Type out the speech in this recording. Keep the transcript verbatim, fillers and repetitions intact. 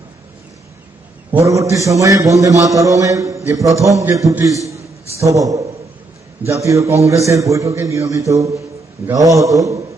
পরবর্তী সময়ে বন্দে মাতরমের যে প্রথম যে দুটি স্তবক জাতীয় কংগ্রেসের বৈঠকে নিয়মিত গাওয়া হতো।